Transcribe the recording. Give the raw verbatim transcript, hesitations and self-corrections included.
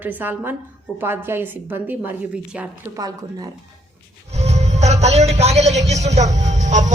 Salmon, ఉపాధ్యాయ సిబ్బంది మరియు విద్యార్థులు పాల్గొన్నారు. తన తల్లి నుండి ప్యాకెట్లకు ఎక్కిస్తుంటాడు. ఆ.